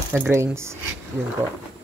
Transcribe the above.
Na grains. Yun po.